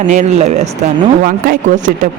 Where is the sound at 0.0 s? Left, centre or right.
Right.